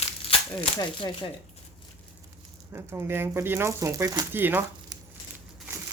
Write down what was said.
เออใช่ใช่ใช่ ทองแดงพอดีน้องส่งไปผิดที่เนาะ